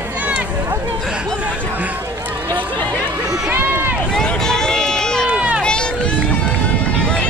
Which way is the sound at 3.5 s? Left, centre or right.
Right.